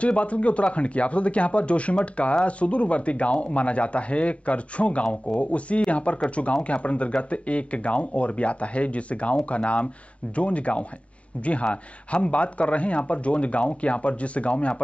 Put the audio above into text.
चलिए बात करेंगे उत्तराखंड की। आप तो देखिए यहाँ पर जोशीमठ का सुदूरवर्ती गांव माना जाता है करछों गांव को। उसी यहाँ पर करछों गांव के यहाँ पर अंतर्गत एक गांव और भी आता है जिस गांव का नाम जोंज गांव है। जी हाँ, हम बात कर रहे हैं यहाँ पर जोंज गांव की, यहाँ पर जिस गांव में यहाँ पर